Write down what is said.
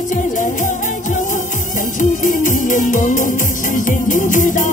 来和哀愁，想出尽眼眸，时间停止。